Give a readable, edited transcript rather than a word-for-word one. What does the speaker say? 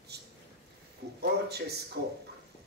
Cu orice scop.